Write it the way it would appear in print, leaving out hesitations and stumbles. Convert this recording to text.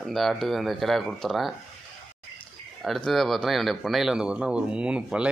இந்த ஆட்டுக்கு அந்த கிடா கொடுத்துட்றேன். அடுத்ததாக பார்த்தோன்னா என்னுடைய பண்ணையில் வந்து பார்த்தோன்னா ஒரு 3 பல்லை.